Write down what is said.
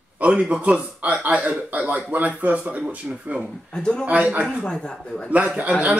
Only because I like when I first started watching the film. I don't know what you mean by that though. Like, and